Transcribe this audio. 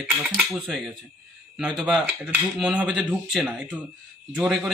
দেখতে পাচ্ছেন পুশ হয়ে গেছে, নয়তোবা এটা মনে হবে যে ঢুকছে না, একটু জোরে করে।